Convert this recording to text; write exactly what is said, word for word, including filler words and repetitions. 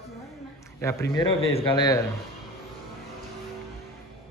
É a primeira vez, galera.